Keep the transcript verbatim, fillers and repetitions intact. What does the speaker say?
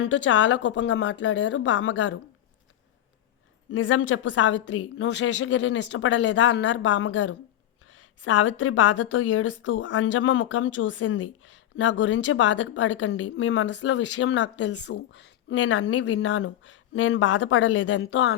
అంటూ చాలా కోపంగా మాట్లాడారు బామ్మగారు. నిజం చెప్పు సావిత్రి, నువ్వు శేషగిరిని ఇష్టపడలేదా అన్నారు బామ్మగారు. సావిత్రి బాధతో ఏడుస్తూ అంజమ్మ ముఖం చూసింది. నా గురించి బాధపడకండి, మీ మనసులో విషయం నాకు తెలుసు. నేను అన్నీ విన్నాను. నేను బాధపడలేదు, ఎంతో.